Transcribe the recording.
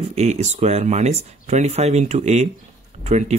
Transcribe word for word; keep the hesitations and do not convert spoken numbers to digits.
A square minus twenty-five into A, twenty.